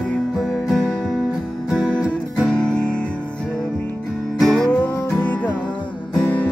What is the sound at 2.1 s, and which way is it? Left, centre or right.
Music, centre.